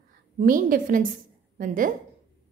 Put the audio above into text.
மீன் difference வந்து.